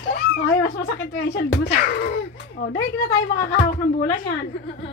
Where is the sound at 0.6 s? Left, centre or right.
Left.